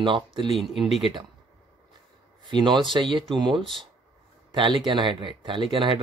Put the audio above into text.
Phenolphthalein indicator, phenols चाहिए 2 moles, phthalic anhydride.